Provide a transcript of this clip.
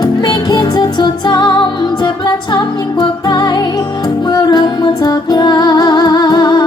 ไม่คิดจะจดจำเจ็บและช้ำยิ่งกว่าใคร เมื่อรักมาจากลา